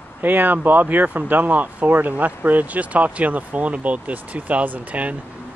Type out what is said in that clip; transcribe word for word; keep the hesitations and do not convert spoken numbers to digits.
Hey, I'm Bob here from Dunlop Ford in Lethbridge. Just talked to you on the phone about this two thousand ten.